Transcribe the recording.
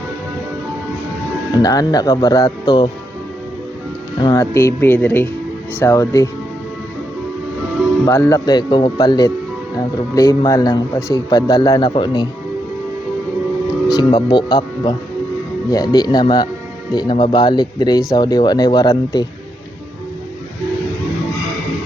Ana ka barato ang mga TV diri Saudi. Balak kay ko mopalit. Ang problema lang pasig padala nako ni. Sing mabuak ba. Ya, di na mabalik diri Saudi, wa nay warranty.